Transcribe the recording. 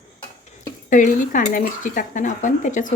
तळलेली कांदा मिरची टाकताना आपण त्याच्यासोबत.